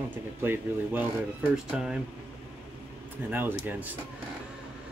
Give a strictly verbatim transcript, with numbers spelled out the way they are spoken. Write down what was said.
Don't think I played really well there the first time, and that was against